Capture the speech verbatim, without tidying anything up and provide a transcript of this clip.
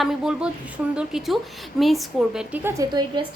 আমি বলবো সুন্দর কিছু মিস করবেন, ঠিক আছে? তো এই ড্রেসটা।